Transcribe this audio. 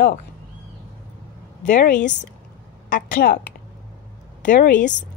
There is a clock. There is.